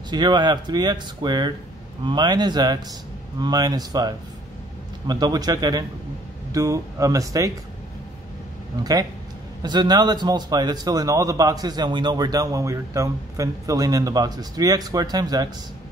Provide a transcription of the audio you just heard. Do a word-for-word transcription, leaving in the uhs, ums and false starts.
So here I have three x squared minus x minus five. I'm gonna double check I didn't do a mistake. Okay. And so now let's multiply. Let's fill in all the boxes, and we know we're done when we're done filling in the boxes. three x squared times x.